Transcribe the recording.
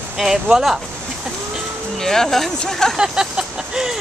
Et voila. Yes.